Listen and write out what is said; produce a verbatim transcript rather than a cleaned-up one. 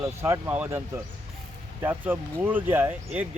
साठ माओवाद्यांचं, त्याचं मूळ जे आहे एक.